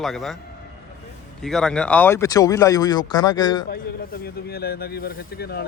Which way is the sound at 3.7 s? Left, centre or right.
Left.